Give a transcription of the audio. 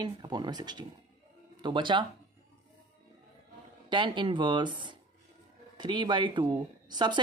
Upon में 16, तो बचा tan inverse 3/2। सबसे।